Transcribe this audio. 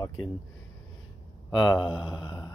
Fucking.